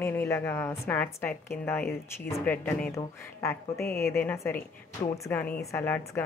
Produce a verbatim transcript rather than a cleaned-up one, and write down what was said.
నేను ఇలాగా snacks type కింద చీజ్ బ్రెడ్ అనేదో లేకపోతే ఏదైనా సరే ఫ్రూట్స్ కానీ సలాడ్స్ కానీ.